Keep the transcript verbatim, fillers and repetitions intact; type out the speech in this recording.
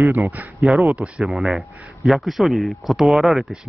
いうのをやろうとしてもね、役所に断られてし